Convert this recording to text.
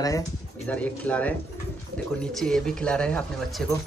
रहे हैं, इधर एक खिला रहे हैं, देखो नीचे ये भी खिला रहे हैं अपने बच्चे को।